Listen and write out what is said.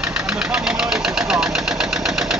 And the funny noise has gone.